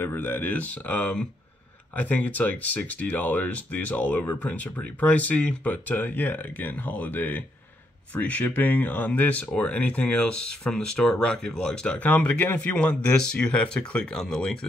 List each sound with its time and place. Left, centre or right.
0.0 s speech: left; by 14.7 s centre